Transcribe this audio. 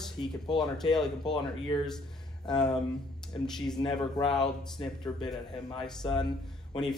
He can pull on her tail, he can pull on her ears, and she's never growled, snipped, or bit at him. My son, when he